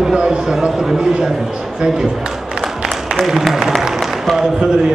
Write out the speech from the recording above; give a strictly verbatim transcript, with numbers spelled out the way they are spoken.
Recognize uh, Doctor Amir's efforts. Thank you. Thank you, Pastor. Father Khudri.